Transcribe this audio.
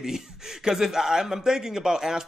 Because if I'm thinking about Ash